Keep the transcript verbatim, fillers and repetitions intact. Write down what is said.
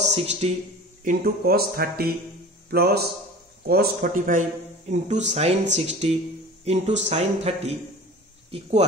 Sixty into cos thirty plus cos forty five into sine sixty into sine thirty equal.